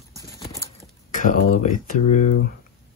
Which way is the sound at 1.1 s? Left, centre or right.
Left.